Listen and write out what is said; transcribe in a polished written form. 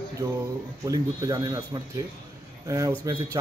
जो polling booth पर जाने में असमर्थ थे, उसमें से।